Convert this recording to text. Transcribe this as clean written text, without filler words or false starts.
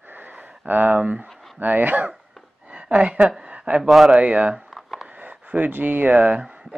I bought a Fuji